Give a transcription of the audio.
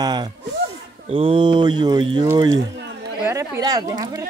Uy, uy, uy. Voy a respirar, déjame respirar.